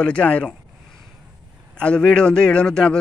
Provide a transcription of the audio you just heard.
லட்சம் ஆயிரும். அது வீடு வந்து 740.